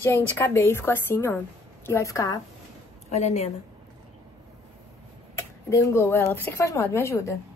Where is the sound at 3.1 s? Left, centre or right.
Left.